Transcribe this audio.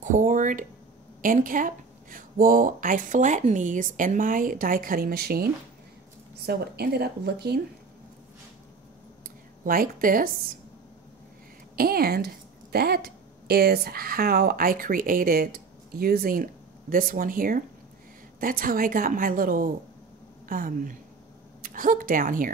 Cord end cap. Well, I flattened these in my die cutting machine. So it ended up looking like this. And that is how I created, using this one here. That's how I got my little hook down here.